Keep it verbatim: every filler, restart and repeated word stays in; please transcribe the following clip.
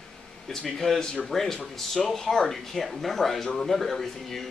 It's because your brain is working so hard you can't memorize or remember everything you